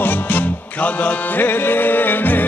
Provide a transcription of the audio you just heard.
Kada tebe.